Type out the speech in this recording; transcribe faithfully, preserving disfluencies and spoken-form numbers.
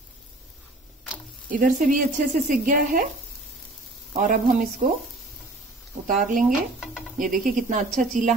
इधर से भी अच्छे से सिक गया है और अब हम इसको उतार लेंगे। ये देखिए कितना अच्छा चीला।